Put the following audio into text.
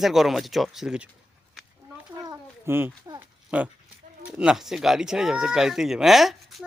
Sir গরম আছে, চ সেদিকে চ। হুম, হ্যাঁ, না সে গাড়ি ছেড়ে যাবে, সে গাড়িতেই যাবে। হ্যাঁ।